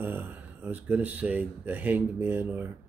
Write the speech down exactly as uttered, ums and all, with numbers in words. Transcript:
Uh, I was gonna say the Hanged Man or